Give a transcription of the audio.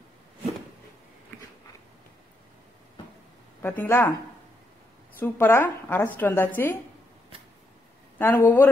பார்த்தீங்களா, சூப்பராக அரைச்சிட்டு வந்தாச்சு. நான் ஒவ்வொரு